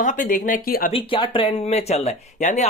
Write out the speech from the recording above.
वहां पे देखना है कि अभी क्या ट्रेंड में चल रहा है, यानी।